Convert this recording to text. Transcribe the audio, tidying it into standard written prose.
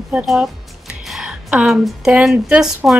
It up. Then this one.